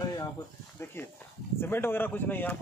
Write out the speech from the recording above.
यहाँ पर देखिए सीमेंट वगैरह कुछ नहीं, यहाँ।